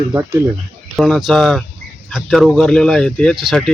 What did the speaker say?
एकदा केलेला आहे. कोरोनाचा हत्यार उगारलेला आहे, ते याच्यासाठी.